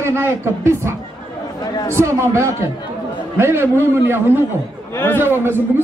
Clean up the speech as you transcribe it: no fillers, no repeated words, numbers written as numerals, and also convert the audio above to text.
Naye kabisa, sio mambo yake, na ile muhimu ni ya Hulugho. Wazee wamezungumza.